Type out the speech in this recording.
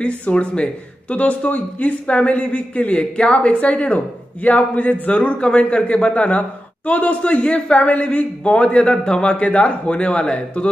Episodes में। तो दोस्तों इस फैमिली वीक के लिए क्या आप एक्साइटेड हो, ये आप मुझे जरूर कमेंट करके बताना। तो दोस्तों ये फैमिली वीक बहुत ज्यादा धमाकेदार होने वाला है। तो।